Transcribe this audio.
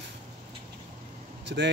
Today